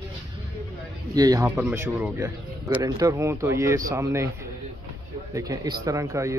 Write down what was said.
ये यहाँ पर मशहूर हो गया है। अगर एंटर हों तो ये सामने देखें इस तरह का ये।